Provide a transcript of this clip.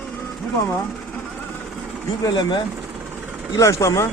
Budama, gübreleme, ilaçlama.